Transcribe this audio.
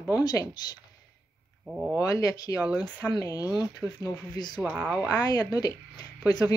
Bom, gente? Olha aqui, ó, lançamento, novo visual. Ai, adorei. Pois eu vim.